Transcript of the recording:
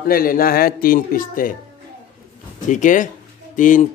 आपने लेना है 3 पिस्ते, ठीक है, 3।